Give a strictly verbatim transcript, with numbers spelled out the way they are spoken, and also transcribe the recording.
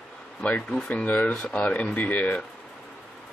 My two fingers are in the air.